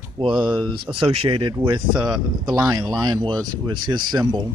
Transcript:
was associated with the lion. The lion was his symbol.